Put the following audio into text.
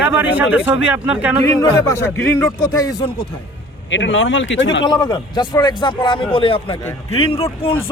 বাড়ির সাথে ছবি আপনার কেন? গ্রিন রোডে বাসা, গ্রিন রোড কোথায়, এই জোন কোথায়? এটা নর্মাল কিছু না। Just for example আমি বলি আপনাকে, গ্রিন রোড কোন?